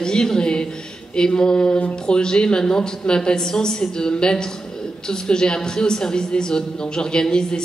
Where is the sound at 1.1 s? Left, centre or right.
Centre.